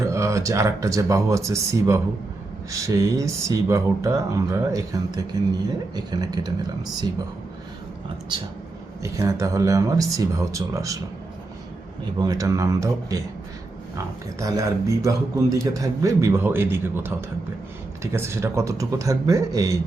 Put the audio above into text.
যে আর একটা যে বাহু আছে সি বাহু, সেই সি বাহুটা আমরা এখান থেকে নিয়ে এখানে কেটে নিলাম সি বাহু। আচ্ছা, এখানে তাহলে আমার সি বাহু চলে আসলো এবং এটার নাম দাও এ। ওকে, তাহলে আর বি বাহু কোন দিকে থাকবে? বি বাহু এদিকে কোথাও থাকবে, ঠিক আছে। সেটা কতটুকু থাকবে? এই।